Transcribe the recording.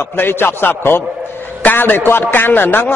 ភ្លេចប់សពគ្រប់។ កាលដែលគាត់កាន់អាហ្នឹង។